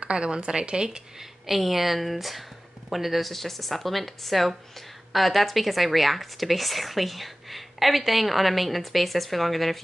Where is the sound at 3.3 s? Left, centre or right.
Centre.